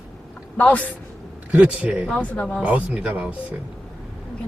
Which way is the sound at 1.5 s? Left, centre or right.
Centre.